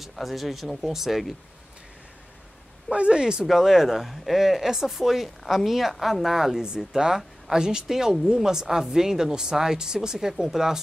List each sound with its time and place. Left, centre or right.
0.0 s speech: centre
2.9 s speech: right
3.4 s speech: centre